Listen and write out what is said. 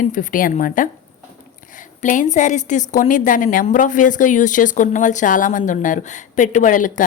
50 అనమాట. ప్లెయిన్ శారీస్ తీసుకొని దాన్ని నెంబర్ ఆఫ్ వేస్గా యూజ్ చేసుకుంటున్న వాళ్ళు చాలామంది ఉన్నారు. పెట్టుబడులకు.